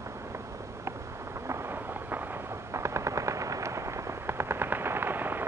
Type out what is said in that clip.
(no speech)